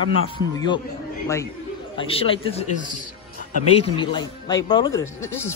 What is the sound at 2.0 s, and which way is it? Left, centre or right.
Speech, centre.